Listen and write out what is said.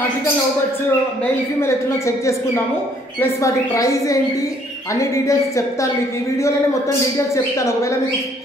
African love birds male female ఎట్లా check చేసుకున్నాము, plus వాటి ప్రైస్ ఏంటి అన్ని డీటెయిల్స్ చెప్తాను మీకు. ఈ వీడియోలోనే మొత్తం డీటెయిల్స్ చెప్తాను. ఒకవేళ మీకు